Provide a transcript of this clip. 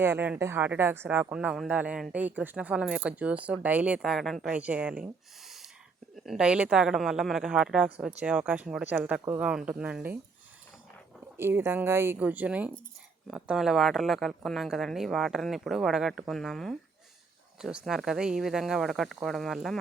చేయాలి అంటే heart attacks రాకుండా ఉండాలి అంటే ఈ కృష్ణఫలం యొక్క జ్యూస్ డైలీ తాగడానికి ట్రై చేయాలి. డైలీ తాగడం వల్ల మనకి హార్ట్ అటాక్స్ వచ్చే అవకాశం కూడా చాలా తక్కువగా ఉంటుందండి. ఈ విధంగా ఈ గుజ్జుని మొత్తం ఇలా వాటర్లో కలుపుకున్నాం కదండి. వాటర్ని ఇప్పుడు వడగట్టుకుందాము. చూస్తున్నారు కదా, ఈ విధంగా వడకట్టుకోవడం వల్ల.